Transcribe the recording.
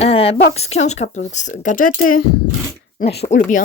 Box, książka plus gadżety. Nasz ulubiony.